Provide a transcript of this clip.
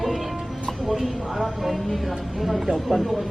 진짜 오빠.